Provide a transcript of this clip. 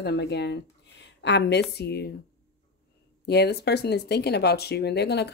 Them again. I miss you. Yeah, this person is thinking about you and they're going to